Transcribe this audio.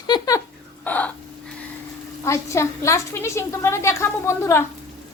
আচ্ছা, last finishing তোমরা দেখাবো বন্ধুরা।